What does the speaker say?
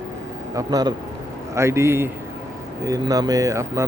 আপনার আইডি এর নামে, আপনার।